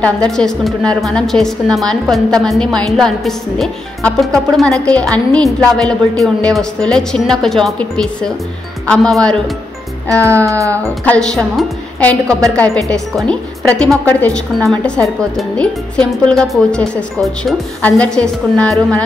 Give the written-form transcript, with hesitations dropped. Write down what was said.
అందరు చేసుకుంటున్నారు మనం చేసుకుందామా అని కొంతమంది మైండ్లో అనిపిస్తుంది. అప్పటికప్పుడు మనకి అన్ని ఇంట్లో అవైలబిలిటీ ఉండే వస్తువులే, చిన్న ఒక జాకెట్ పీస్, అమ్మవారు కలశము అండ్ కొబ్బరికాయ పెట్టేసుకొని ప్రతి ఒక్కటి తెచ్చుకున్నామంటే సరిపోతుంది. సింపుల్గా పూజ చేసేసుకోవచ్చు. అందరు చేసుకున్నారు మనం.